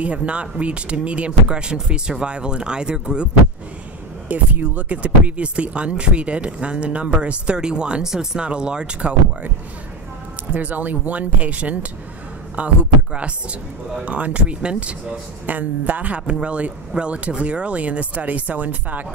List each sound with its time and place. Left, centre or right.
0.0 s speech: right
4.3 s speech: right
10.5 s speech: right
15.4 s speech: right